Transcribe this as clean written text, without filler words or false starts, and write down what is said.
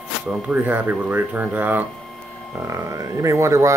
So I'm pretty happy with the way it turned out. You may wonder why.